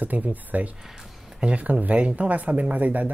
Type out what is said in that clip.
Eu tenho 27. A gente vai ficando velho, então vai sabendo mais a idade.